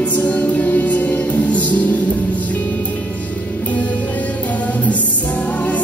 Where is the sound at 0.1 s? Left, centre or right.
Left.